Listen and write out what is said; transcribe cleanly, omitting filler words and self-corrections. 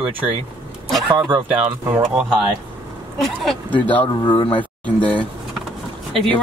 A tree. Our car broke down and we're all high. Dude, that would ruin my f***ing day. If you